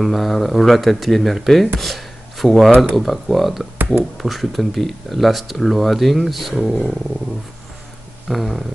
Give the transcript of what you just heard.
Related till MRP, forward or backward or push button B last loading. So.